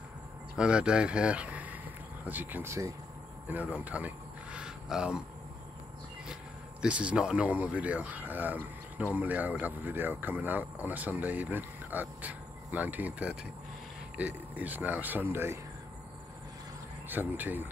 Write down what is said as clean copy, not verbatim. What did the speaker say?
Hi there, Dave here, as you can see, in Udon Thani. This is not a normal video. Normally I would have a video coming out on a Sunday evening at 19:30. It is now Sunday 17.